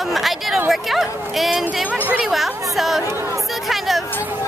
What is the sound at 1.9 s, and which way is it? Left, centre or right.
Speech, right.